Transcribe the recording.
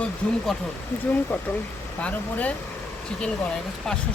Zoom cotton. Zoom cotton. তার উপরে chicken করা, এটা 500।